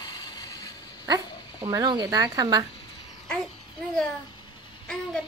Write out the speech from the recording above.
来，我们弄给大家看吧。哎，那个。